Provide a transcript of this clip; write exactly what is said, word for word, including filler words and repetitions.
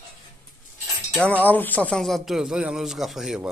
Yəni alıb satan zad deyil də, yəni öz qapı heyvan.